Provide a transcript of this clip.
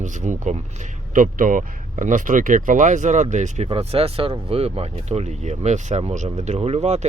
Звуком. Тобто настройки еквалайзера, DSP процесор в магнітолі є. Ми все можемо відрегулювати.